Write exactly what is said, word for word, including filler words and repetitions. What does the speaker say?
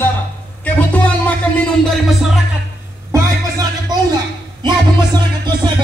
Kebutuhan makan minum dari masyarakat, baik masyarakat Bauna maupun masyarakat Wasebe.